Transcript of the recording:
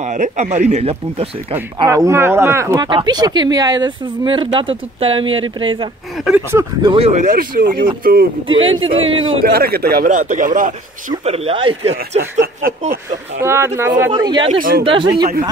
A Marinella Punta Secca, a un'ora da qua. Ma capisci che mi hai adesso smerdato tutta la mia ripresa? Adesso lo voglio vedere su YouTube. Di 22 minuti. Guarda che te avrà super like a un certo punto. Ладно, ладно, я даже не.